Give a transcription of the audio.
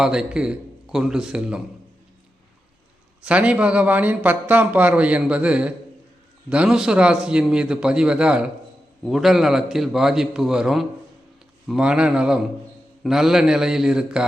பாதைக்கு கொண்டு செல்லும். சனி பகவானின் 10ஆம் பார்வை என்பது தனுசு ராசியின் மீது பதிவதால் உடல் நலத்தில் பாதிப்பு வரும். மனநலம் நல்ல நிலையில் இருக்காது.